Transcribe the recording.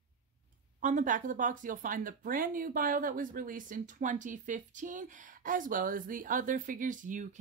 On the back of the box, you'll find the brand new bio that was released in 2015, as well as the other figures you